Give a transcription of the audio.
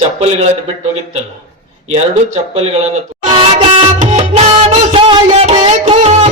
ಚಪ್ಪಲಿಗಳನ್ನು ಬಿಟ್ಟು ಹೋಗಿತ್ತಲ್ಲ, ಎರಡು ಚಪ್ಪಲಿಗಳನ್ನು. ನಾನು ಸಾಯಬೇಕು.